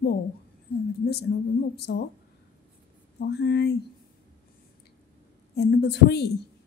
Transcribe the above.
Chúng ta sẽ nối với mục số 2. And number 3.